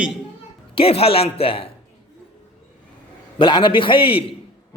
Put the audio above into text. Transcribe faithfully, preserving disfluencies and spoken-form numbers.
কেফ হাল আনতা? বলে আনা বিখাইর।